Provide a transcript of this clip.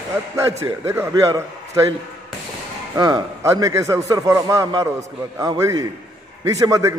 इतना अच्छे देखो अभी आ रहा स्टाइल। हाँ आदमी कैसा उस तरफ मारो उसके बाद। हाँ वही नीचे मत देखना।